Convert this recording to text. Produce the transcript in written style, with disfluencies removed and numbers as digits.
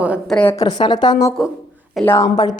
എത്ര ഏക്കർ സ്ഥലത്താന്ന് നോക്കൂ, എല്ലാം പഴുത്ത്.